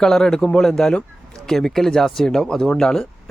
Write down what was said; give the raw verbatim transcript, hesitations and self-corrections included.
Colour എടുക്കുമ്പോൾ എന്തായാലും chemical ജാസ്തി ഉണ്ടാവും. അതുകൊണ്ടാണ്.